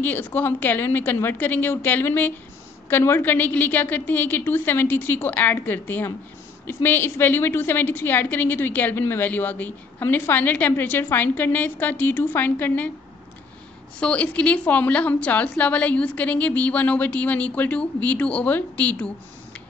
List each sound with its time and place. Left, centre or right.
0.0 s a woman's voice: left
13.9 s a woman's voice: centre